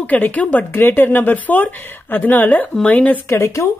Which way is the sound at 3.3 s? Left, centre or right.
Left.